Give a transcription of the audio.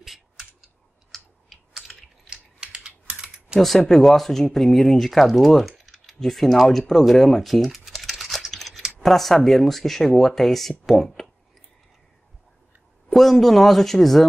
Eu sempre gosto de imprimir o indicador de final de programa aqui, para sabermos que chegou até esse ponto. Quando nós utilizamos